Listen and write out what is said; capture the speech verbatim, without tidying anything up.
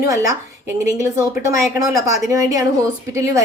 അല്ല, എങ്ങനെയെങ്കിലും സോപ്പിട്ട് മയക്കണമല്ലോ. അപ്പൊ അതിനു വേണ്ടിയാണ് ഹോസ്പിറ്റലിൽ.